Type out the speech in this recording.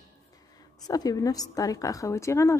صافي بنفس الطريقة اخواتي. غنرجع.